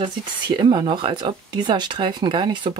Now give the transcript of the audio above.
Da sieht es hier immer noch, als ob dieser Streifen gar nicht so